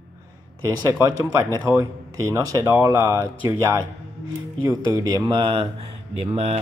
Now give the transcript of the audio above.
Thì sẽ có chấm vạch này thôi, thì nó sẽ đo là chiều dài. Ví dụ từ điểm.